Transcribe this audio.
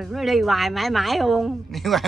Nó đi hoài mãi mãi luôn. Đi hoài.